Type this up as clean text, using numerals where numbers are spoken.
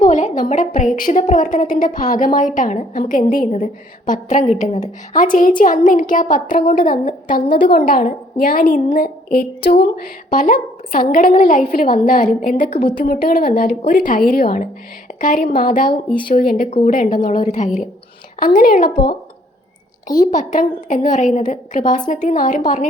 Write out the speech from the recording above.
പോലെ നമ്മുടെ പ്രേക്ഷിത പ്രവർത്തനത്തിന്റെ ഭാഗമായിട്ടാണ് നമുക്ക് എന്ത് ചെയ്യുന്നത്, പത്രം കിട്ടുന്നത്. ആ ചേച്ചി അന്ന് എനിക്ക് ആ പത്രം കൊണ്ട് തന്നത് കൊണ്ടാണ് ഞാൻ ഇന്ന് ഏറ്റവും പല സങ്കടങ്ങൾ ലൈഫിൽ വന്നാലും എന്തൊക്കെ ബുദ്ധിമുട്ടുകൾ വന്നാലും ഒരു ധൈര്യമാണ്. കാര്യം മാതാവും ഈശോയും എന്റെ കൂടെ ഉണ്ടെന്നുള്ള ഒരു ധൈര്യം. അങ്ങനെയുള്ളപ്പോൾ ഈ പത്രം എന്ന് പറയുന്നത് കൃപാസനത്തിൽ നിന്ന് ആരും പറഞ്ഞിട്ട്.